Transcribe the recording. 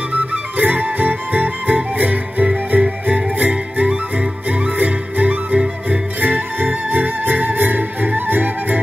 (no speech)